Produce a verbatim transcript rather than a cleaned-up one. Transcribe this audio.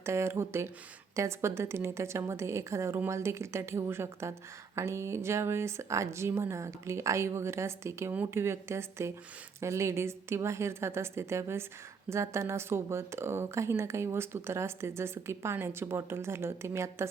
तयार होते. त्याच पद्धतीने त्याच्यामध्ये एखादा रुमाल देखील त्या ठेवू शकतात. आणि ज्यावेळेस आजी म्हणा, आपली आई वगैरे असते किंवा मोठी व्यक्ती असते लेडीज, ती बाहेर जात असते त्यावेळेस जाताना सोबत काही ना काही वस्तू तर असते, जसं की पाण्याची बॉटल झालं, ते मी आत्ताच.